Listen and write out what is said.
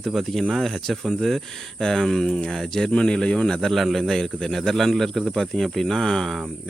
பார்த்திங்கன்னா ஹெச்எஃப் வந்து ஜெர்மனிலையும் நெதர்லாண்ட்லேயும் தான் இருக்குது. நெதர்லாண்டில் இருக்கிறது பார்த்திங்க அப்படின்னா.